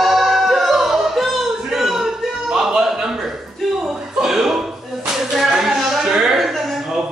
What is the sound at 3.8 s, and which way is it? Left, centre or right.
Slap, centre.